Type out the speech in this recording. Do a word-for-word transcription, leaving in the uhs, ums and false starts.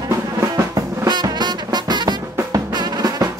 (no speech)